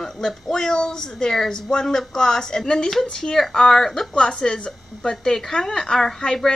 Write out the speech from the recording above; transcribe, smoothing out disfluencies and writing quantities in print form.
Lip oils, there's one lip gloss, and then these ones here are lip glosses, but they kind of are hybrid.